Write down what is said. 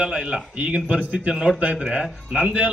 ಇಲ್ಲ. ಈಗಿನ ಪರಿಸ್ಥಿತಿಯನ್ನು ನೋಡ್ತಾ ಇದ್ರೆ ನಂದೇ.